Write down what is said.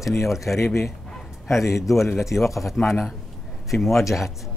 اللاتينية والكاريبي، هذه الدول التي وقفت معنا في مواجهة.